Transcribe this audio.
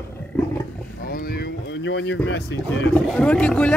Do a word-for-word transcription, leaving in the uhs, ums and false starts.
А он, у него не в мясе интерес. Рокки гуляет.